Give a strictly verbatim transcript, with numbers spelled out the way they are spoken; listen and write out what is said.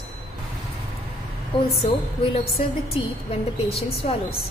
Also, we'll observe the teeth when the patient swallows.